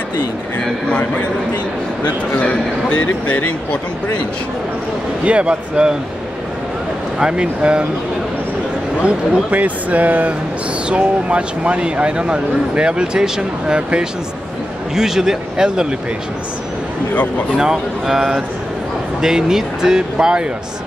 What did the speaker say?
Think and my think that very, very important branch. Yeah, but I mean, who pays so much money? I don't know. Rehabilitation patients, usually elderly patients. Of course. You know, they need the buyers.